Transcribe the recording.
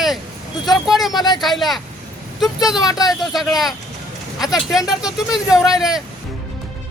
दुसरं कोण आहे मलाई खायला? तुमचाच वाटा येतो सगळा. आता टेंडर तर तुम्हीच घेऊन राहिले.